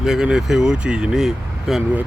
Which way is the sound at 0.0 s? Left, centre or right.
Centre.